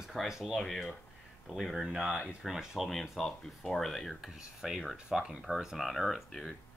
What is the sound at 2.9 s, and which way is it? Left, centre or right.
Speech, centre.